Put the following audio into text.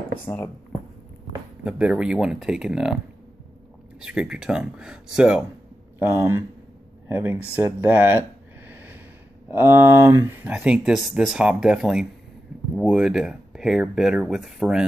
It's not a bitter where you want to take and scrape your tongue. So, having said that, I think this hop definitely would pair better with